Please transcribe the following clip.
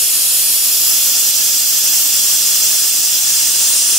(no speech)